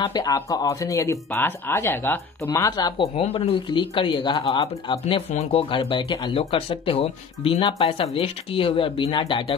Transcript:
पे आपका ऑप्शन यदि पास आ जाएगा तो मात्र आपको होम बटन को क्लिक करिएगा और आप अपने फोन को घर बैठे अनलॉक कर सकते हो बिना पैसा वेस्ट किए हुए और बिना डाटा।